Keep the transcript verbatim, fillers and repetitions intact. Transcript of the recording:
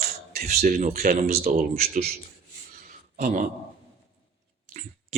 Tefsirini okuyanımız da olmuştur. Ama